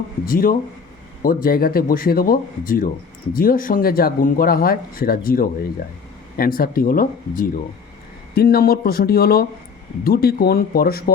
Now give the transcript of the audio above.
Zero, ওর জায়গাতে বসিয়ে দেবো জিরো। জিরোর সঙ্গে যা গুণ করা হয় সেটা জিরো হয়ে যায়। অ্যান্সারটি হলো জিরো। 3 নম্বর প্রশ্নটি হলো, দুটি কোণ পরস্পর।